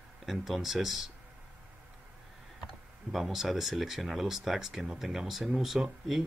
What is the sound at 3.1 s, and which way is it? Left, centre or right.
Speech, centre.